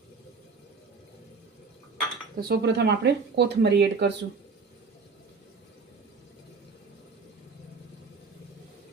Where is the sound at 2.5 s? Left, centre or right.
Right.